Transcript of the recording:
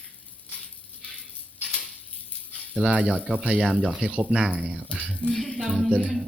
เวลาหยอดก็พยายามหยอดให้ครบหน้าไงครับ จะ